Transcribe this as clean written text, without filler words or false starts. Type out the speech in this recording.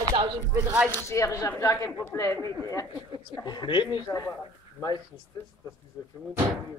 Auch schon 30-Jährig, habe ich da kein Problem mit der. Das Problem ist aber meistens das, dass diese 25